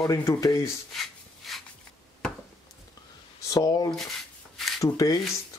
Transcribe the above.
According to taste. Salt to taste.